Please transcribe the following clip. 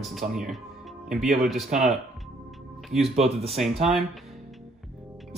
Instance on here, and be able to just kind of use both at the same time.